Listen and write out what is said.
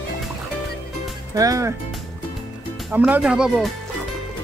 হ্যাঁ, আমরাও ঝাঁপাবো।